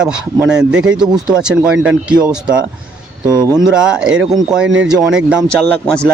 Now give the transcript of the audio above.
মানে দেখেই তো বুঝতে পারছেন কয়েনটার কী অবস্থা। তো বন্ধুরা, এরকম কয়েনের যে অনেক দাম, 4 লাখ 5 লাখ।